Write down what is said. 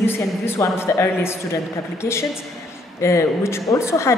News and Views, one of the earliest student publications, which also had